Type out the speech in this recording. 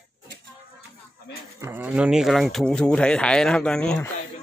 นนนี่กำลังถูถูไถไถนะครับตอนนี้